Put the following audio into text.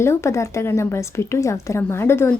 ಕೆಲವು ಪದಾರ್ಥಗಳನ್ನ ಬಳಸಿಬಿಟ್ಟು ಯಾವ ಥರ ಮಾಡೋದು ಅಂತ.